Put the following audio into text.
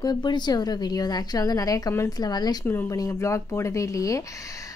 பிடிச்ச ஒரு வீடியோ தான். ஆக்சுவலாக வந்து நிறைய கமெண்ட்ஸில் வரலட்சுமி நோன்பு நீங்கள் வ்ளாக் போடவே இல்லையே,